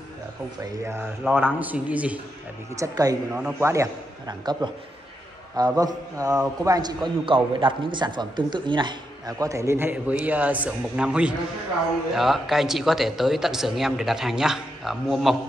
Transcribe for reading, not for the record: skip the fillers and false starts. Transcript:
Không phải lo lắng suy nghĩ gì, tại vì cái chất cây của nó quá đẹp, đẳng cấp rồi. Vâng, cô bác anh chị có nhu cầu về đặt những cái sản phẩm tương tự như này, có thể liên hệ với xưởng mộc Nam Huy. Đó, các anh chị có thể tới tận xưởng em để đặt hàng nhá. Mua mộc.